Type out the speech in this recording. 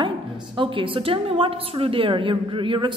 Yes. Okay, so tell me what is to do there. Your